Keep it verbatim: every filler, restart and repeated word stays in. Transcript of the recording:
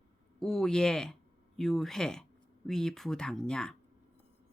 우예 유회 위부당냐.